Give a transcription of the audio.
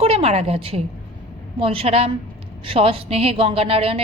করে মারা গেছে। মনসারাম সস্নেহে গঙ্গানারায়ণের।